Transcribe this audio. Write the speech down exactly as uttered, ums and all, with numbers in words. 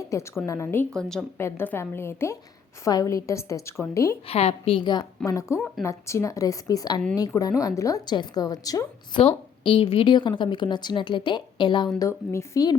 తెచ్చుకున్నానండి. కొంచెం పెద్ద ఫ్యామిలీ అయితే ఫైవ్ లీటర్స్ తెచ్చుకోండి. హ్యాపీగా మనకు నచ్చిన రెసిపీస్ అన్నీ కూడాను అందులో చేసుకోవచ్చు. సో ఈ వీడియో కనుక మీకు నచ్చినట్లయితే ఎలా ఉందో మీ ఫీడ్.